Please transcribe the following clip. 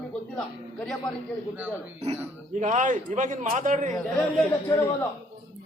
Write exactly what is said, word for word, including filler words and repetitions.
ನಿಮಗೆ ಗೊತ್ತಿಲ್ಲ, ಕರಿಯಪ್ಪ ಕೇಳಿ ಗೊತ್ತಿದೆ ಅದು. ಈಗ ಇವಾಗಿನ ಮಾತಾಡ್ರಿ. ಕೆರೆ ಲಕ್ಷಣ ಹೋದ.